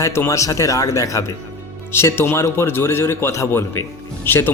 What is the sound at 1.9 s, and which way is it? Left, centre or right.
A man's voice, left.